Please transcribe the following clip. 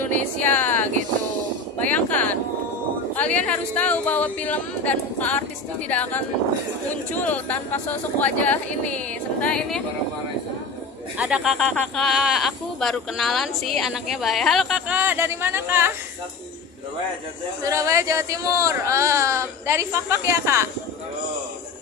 Indonesia gitu. Bayangkan, kalian harus tahu bahwa film dan muka artis itu tidak akan muncul tanpa sosok wajah ini. Sementara ini ada kakak-kakak aku baru kenalan sih, anaknya baik. Halo kakak, dari mana kak? Surabaya, Jawa Timur. Surabaya, Jawa Timur. Dari Fakfak ya kak?